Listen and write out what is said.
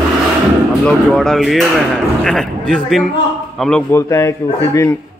हम लोग जो ऑर्डर लिए हुए हैं, जिस दिन हम लोग बोलते हैं कि उसी दिन।